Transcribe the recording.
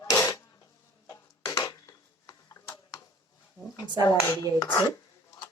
Masala ready ஆயிடுச்சு.